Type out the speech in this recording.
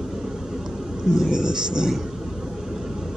Look at this thing.